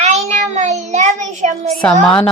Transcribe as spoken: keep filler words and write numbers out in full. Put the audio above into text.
ఆయన ముళ్ళ విషయములో సమాన.